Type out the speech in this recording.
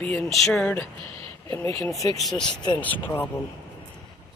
Be insured and we can fix this fence problem.